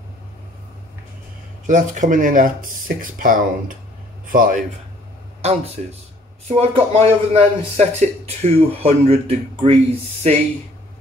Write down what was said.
So that's coming in at 6 pound 5 ounces. So I've got my oven then set at 200 degrees C.